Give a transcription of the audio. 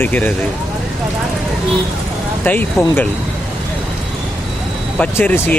வருகிறது. தைப்பொங்கல் பச்சரிசியை.